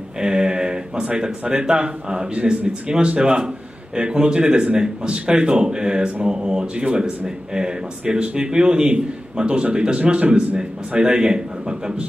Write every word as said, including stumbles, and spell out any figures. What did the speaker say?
えーまあ、採択されたビジネスにつきましては、えー、この地でですね、まあ、しっかりと、えー、その事業がですね、えーまあ、スケールしていくように、まあ、当社といたしましてもですね、まあ、最大限あのバックアップ。